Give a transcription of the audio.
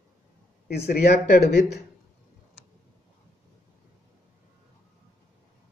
is reacted with